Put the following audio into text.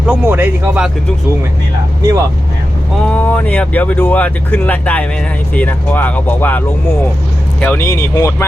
ลงโม่ได้ที่เขาว่าขึ้นสูงๆไหม นี่แหละ นี่บอก แม่น อ๋อ นี่ครับ เดี๋ยวไปดูว่าจะขึ้นได้ไหมนะ FC นะ เพราะว่าเขาบอกว่าลงโม่แถวนี้นี่โหดมาก